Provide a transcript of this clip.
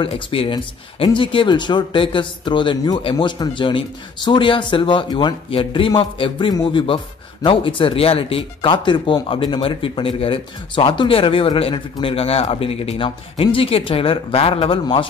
Experience. NGK will sure take us through the new emotional journey. Surya, Selva, Yuvan, a dream of every movie buff. Now it's a reality. காத்திருப்போம் அப்படின்ற மாதிரி tweet பண்ணியிருக்காரு. So Athulya Ravi அவர்கள் என்ன tweet பண்ணியிருக்காங்க அப்படின்னு கேட்டிங்கன்னா, NGK trailer வேற level mass.